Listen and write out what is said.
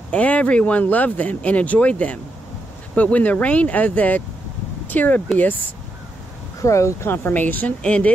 Everyone loved them and enjoyed them. But when the reign of the Teribius crow confirmation ended,